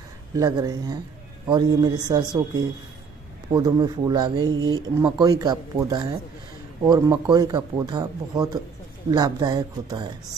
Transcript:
लग रहे हैं। और ये मेरे सरसों के पौधों में फूल आ गए। ये मकोई का पौधा है और मकोई का पौधा बहुत लाभदायक होता है।